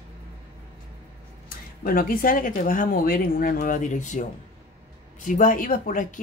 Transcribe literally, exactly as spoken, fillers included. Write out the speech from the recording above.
Bueno, aquí sale que te vas a mover en una nueva dirección. Si vas, ibas por aquí.